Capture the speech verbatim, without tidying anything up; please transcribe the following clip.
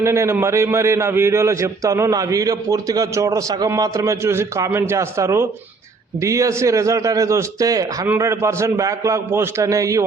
నేను మరీ మరీ నా వీడియోలో చెప్తాను. నా వీడియో పూర్తిగా చూడరు, సగం మాత్రమే చూసి కామెంట్ చేస్తారు. డిఎస్సి రిజల్ట్ అనేది వస్తే hundred percent backlog post అనేవి.